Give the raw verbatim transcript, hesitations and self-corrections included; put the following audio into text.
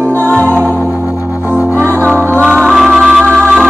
Night, and I'm blind.